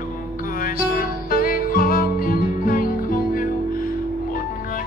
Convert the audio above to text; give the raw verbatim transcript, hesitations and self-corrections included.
Nụ cười duyên ấy khó tin anh không yêu. Một ngày.